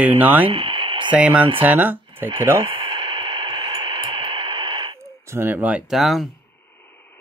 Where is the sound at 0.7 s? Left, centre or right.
Right.